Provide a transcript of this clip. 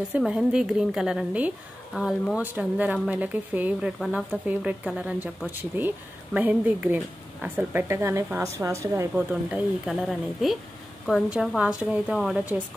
వచ్చేసి mehndi green colour అండి. Almost అందరు అమ్మాయిలకి favourite, one of the favourite colour అని చెప్పొచ్చు ఇది మెహందీ గ్రీన్. అసలు పెట్టగానే ఫాస్ట్గా అయిపోతుంటాయి ఈ కలర్ అనేది. కొంచెం ఫాస్ట్గా అయితే ఆర్డర్ చేసుకో.